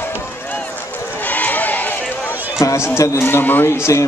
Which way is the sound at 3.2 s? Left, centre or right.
Left.